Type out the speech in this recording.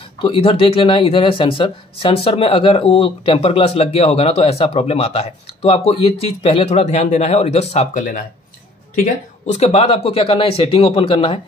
तो इधर देख लेना है, इधर है सेंसर। सेंसर में अगर वो टेम्पर ग्लास लग गया होगा ना तो ऐसा प्रॉब्लम आता है। तो आपको ये चीज़ पहले थोड़ा ध्यान देना है और इधर साफ कर लेना है, ठीक है। उसके बाद आपको क्या करना है, सेटिंग ओपन करना है।